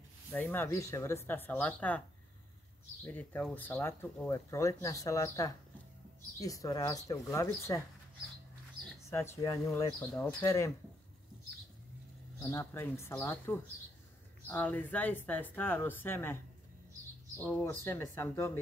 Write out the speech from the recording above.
Da ima više vrsta salata. Vidite ovu salatu, ovo je proletna salata. Isto raste u glavice. Sad ću ja nju lepo da operem, da napravim salatu. Ali zaista je staro seme. Ovo seme sam dobila.